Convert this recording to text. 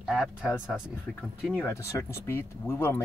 App tells us if we continue at a certain speed, we will